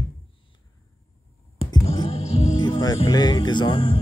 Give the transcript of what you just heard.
If I play, it is on.